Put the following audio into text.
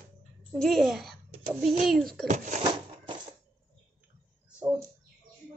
मुझे ये आया, तो अभी ये यूज़ करूँगा। सो।